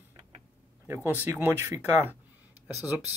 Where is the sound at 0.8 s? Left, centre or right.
Right.